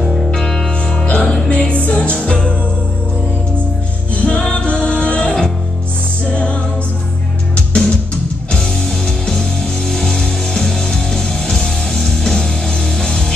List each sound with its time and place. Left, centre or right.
0.0 s music: centre
0.3 s music: centre
1.0 s music: left
4.1 s music: left
6.3 s music: left